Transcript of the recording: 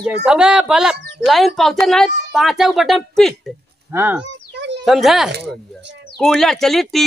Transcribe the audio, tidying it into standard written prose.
अबे bulb line पहुंचे ना, पांचों बटन पिट। हाँ। समझा? कूलर चली, टीवी।